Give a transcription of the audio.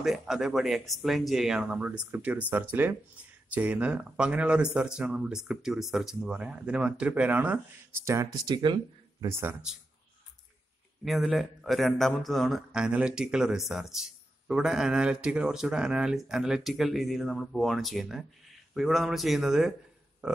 അതേപടി എക്സ്പ്ലെയിൻ ചെയ്യുകയാണ് നമ്മൾ ഡിസ്ക്രിപ്റ്റീവ് റിസർച്ചിൽ ചെയ്യുന്നത്. അപ്പോൾ അങ്ങനെയുള്ള റിസർച്ചിനാണ് നമ്മൾ ഡിസ്ക്രിപ്റ്റീവ് റിസർച്ച് എന്ന് പറയാം. ഇതിന് മറ്റൊരു പേരാണ് സ്റ്റാറ്റിസ്റ്റിക്കൽ റിസർച്ച്. ഇനി അതിലെ രണ്ടാമത്തതാണ് അനലറ്റിക്കൽ റിസർച്ച്. ഇവിടെ അനാലിറ്റിക്കൽ കുറച്ചുകൂടെ അനലറ്റിക്കൽ രീതിയിൽ നമ്മൾ പോവുകയാണ് ചെയ്യുന്നത്. അപ്പോൾ ഇവിടെ നമ്മൾ ചെയ്യുന്നത്